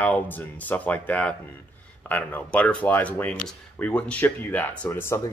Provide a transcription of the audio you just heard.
And stuff like that, and I don't know, butterflies, wings. We wouldn't ship you that. So it is something